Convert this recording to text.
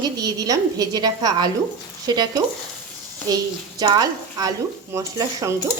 দিয়ে দিলাম ভেজে রাখা আলু, সেটাকেও এই চাল আলু মশলার সঙ্গেও।